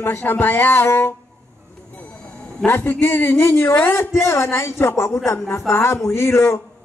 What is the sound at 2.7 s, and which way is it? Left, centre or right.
A man's voice, left.